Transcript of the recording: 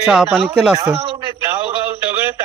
चहा पाणी केलं असतं. नाव गाव सगळं.